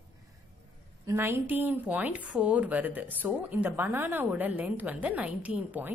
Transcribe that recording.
19.4 வருது. ஸோ இந்த பனானாவோட லென்த் வந்து 19.